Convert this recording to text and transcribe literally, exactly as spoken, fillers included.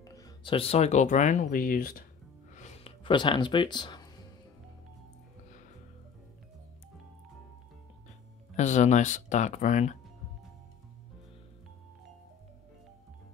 So Cygor Brown will be used for his hat and his boots. This is a nice dark brown.